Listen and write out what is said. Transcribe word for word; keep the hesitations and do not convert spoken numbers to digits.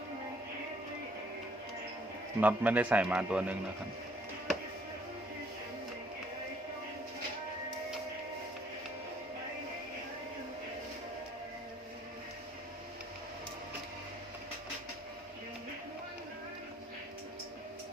น็อตไม่ได้ใส่มาตัวหนึ่งนะครับ